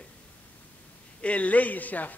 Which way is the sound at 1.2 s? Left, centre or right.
Left.